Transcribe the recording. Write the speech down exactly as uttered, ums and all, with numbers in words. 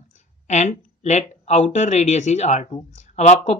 and let outer radius is R two. अब आपको।